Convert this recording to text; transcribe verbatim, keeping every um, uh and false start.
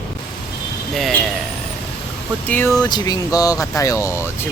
네, 후띠우 집인 것 같아요. 지금.